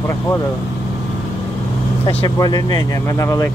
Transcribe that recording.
Проходили. Це ще більш-менш, ми на великому.